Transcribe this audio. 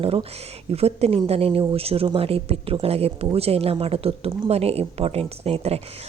ಇವತ್ತಿನಿಂದಲೇ ನೀವು ಶುರು ಮಾಡಿ ಪಿತೃಗಳಿಗೆ ಪೂಜೆಯನ್ನು ಮಾಡೋದು ತುಂಬಾ ಇಂಪಾರ್ಟೆಂಟ್ ಸ್ನೇಹಿತರೆ.